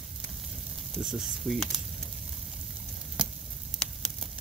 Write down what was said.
This is sweet.